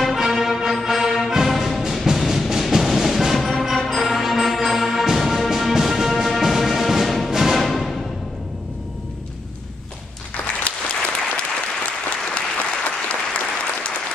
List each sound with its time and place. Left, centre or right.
0.1 s music: centre
10.6 s applause: left